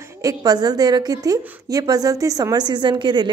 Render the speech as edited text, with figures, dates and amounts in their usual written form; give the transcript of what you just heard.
एक पजल दे रखी थी। ये पजल थी समर सीजन के रिलेटेड।